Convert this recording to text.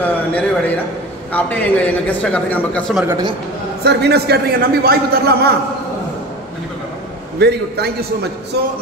நிறைவடைகிறேன். அப்படியே எங்கள் கெஸ்ட்டை காட்டுங்க, நம்ம கஸ்டமர் காட்டுங்க. சார், வீனஸ் கேட்டரிங்கை நம்பி வாய்ப்பு தரலாமா? Very good, thank you so much. So.